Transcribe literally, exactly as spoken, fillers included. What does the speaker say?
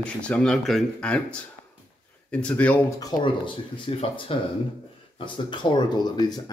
Entrance. I'm now going out into the old corridor. So you can see if I turn, that's the corridor that leads